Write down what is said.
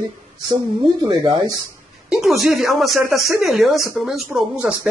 São muito legais. Inclusive, há uma certa semelhança, pelo menos por alguns aspectos,